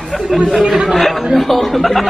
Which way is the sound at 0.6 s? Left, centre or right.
Centre.